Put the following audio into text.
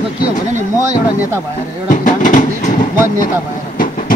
के हो भने नि, म एउटा नेता भएर, एउटा उदाहरण, म नेता भएर।